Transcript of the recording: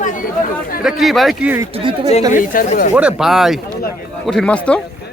এটা কি ভাই, কি একটু দিতে? ওরে ভাই, কঠিন মাছ তো।